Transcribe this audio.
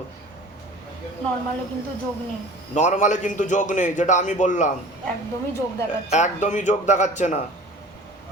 নর্মালে কিন্তু যোগ নেই। নর্মালে কিন্তু যোগ নেই, যেটা আমি বললাম। একদমই যোগ দেখাচ্ছে না। একদমই যোগ দেখাচ্ছে না।